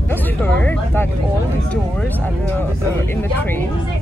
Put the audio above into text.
Just heard that all the doors in the train.